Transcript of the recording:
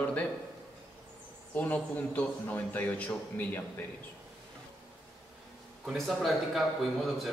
De 1.98 miliamperios. Con esta práctica pudimos observar